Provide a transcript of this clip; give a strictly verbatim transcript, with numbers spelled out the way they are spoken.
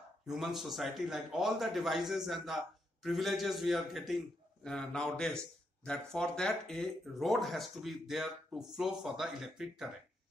human society, like all the devices and the privileges we are getting uh, nowadays, that for that a road has to be there to flow for the electric current.